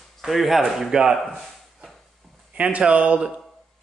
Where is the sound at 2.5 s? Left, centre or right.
Right.